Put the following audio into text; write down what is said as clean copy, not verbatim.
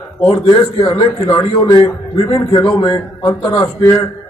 और देश के अनेक खिलाड़ियों ने विभिन्न खेलों में अंतर्राष्ट्रीय।